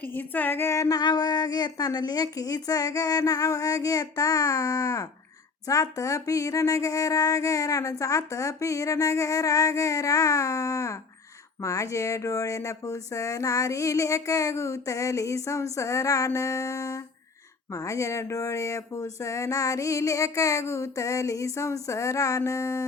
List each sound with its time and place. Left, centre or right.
0.1 s female singing: left
0.6 s speech: left
0.9 s a woman's voice: left